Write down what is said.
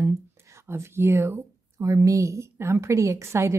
Of you or me. I'm pretty excited.